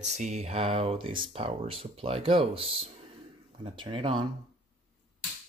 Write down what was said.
Let's see how this power supply goes. I'm gonna turn it on.